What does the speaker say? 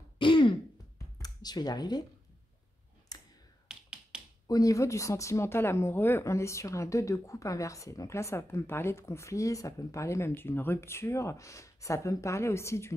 Je vais y arriver. Au niveau du sentimental amoureux, on est sur un 2 de coupe inversé. Donc là, ça peut me parler de conflit, ça peut me parler même d'une rupture, ça peut me parler aussi d'une